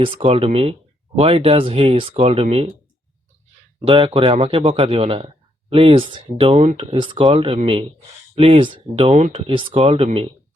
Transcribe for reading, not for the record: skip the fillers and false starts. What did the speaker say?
Scold me? Why does he scold me? দয়া করে আমাকে বকা দিও না। Please don't scold me. Please don't scold me.